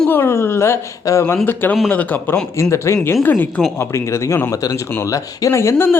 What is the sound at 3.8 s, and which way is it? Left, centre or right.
Speech, left.